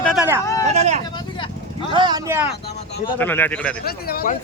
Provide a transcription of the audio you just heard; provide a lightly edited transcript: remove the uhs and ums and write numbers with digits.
चला, लिहा तिकडे.